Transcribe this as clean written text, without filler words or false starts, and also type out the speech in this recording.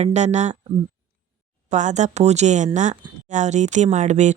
ಗಂಡನ ಪಾದ ಪೂಜೆಯನ್ನು ಯಾವ ರೀತಿ ಮಾಡಬೇಕು.